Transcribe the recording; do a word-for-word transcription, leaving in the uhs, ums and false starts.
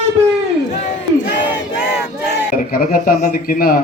ಕರಗತ ಅನ್ನೋದಕ್ಕಿಂತ.